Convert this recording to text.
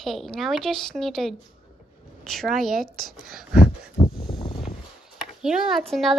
Okay, now we just need to try it. You know that's another.